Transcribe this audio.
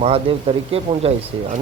મહાદેવ તરીકે પૂજાય છે.